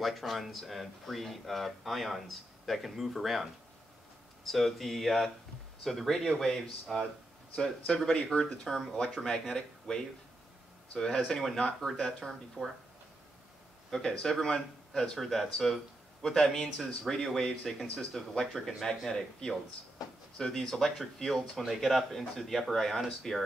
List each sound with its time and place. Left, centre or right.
0.0 s speech: centre
4.5 s speech: centre
8.5 s speech: centre
11.1 s speech: centre
12.6 s speech: centre
13.8 s speech: centre